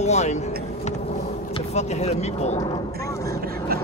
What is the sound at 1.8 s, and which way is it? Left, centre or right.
Speech, left.